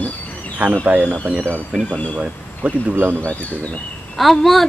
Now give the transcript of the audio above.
खान पाए नपाने पनि भन्नुभयो, कति दुब्लाउनु भएको थियो त्यो बेला? म।